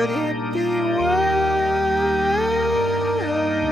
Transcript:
It be worse?